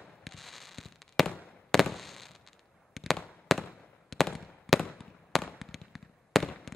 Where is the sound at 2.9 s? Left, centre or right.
Centre.